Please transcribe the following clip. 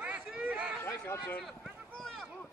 Zijkanten.